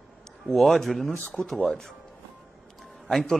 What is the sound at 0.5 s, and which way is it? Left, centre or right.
Speech, centre.